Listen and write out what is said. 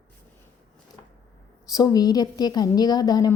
സ്വവീര്യത്തെ കന്യകാദാനം.